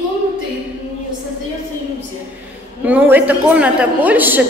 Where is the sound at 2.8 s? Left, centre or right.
Centre.